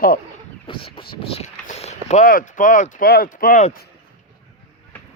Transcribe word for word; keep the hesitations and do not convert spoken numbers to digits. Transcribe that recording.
Pat, pat, pat, pat.